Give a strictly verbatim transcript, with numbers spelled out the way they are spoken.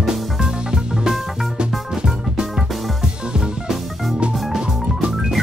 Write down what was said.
(no speech)